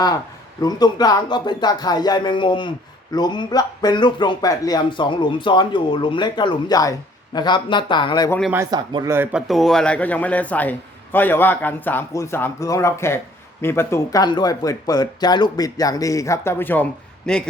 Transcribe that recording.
หลุมตรงกลางก็เป็นตาข่ายใยแมงมุม หลุมละเป็นรูปทรงแปดเหลี่ยมสองหลุมซ้อนอยู่หลุมเล็กกับหลุมใหญ่นะครับ หน้าต่างอะไรพวกนี้ไม้สักหมดเลย ประตูอะไรก็ยังไม่ได้ใส่ ก็อย่าว่ากัน3คูณ3คือห้องรับแขก มีประตูกั้นด้วยเปิดใช้ลูกบิดอย่างดีครับท่านผู้ชมนี่คือ